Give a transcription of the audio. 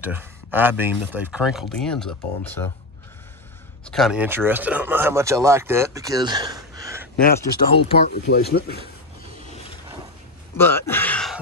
The I-beam that they've crinkled the ends up on, so it's kind of interesting. I don't know how much I like that because now it's just a whole part replacement. But